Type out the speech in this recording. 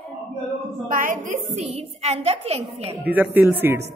Buy these seeds and the cling film. These are til seeds.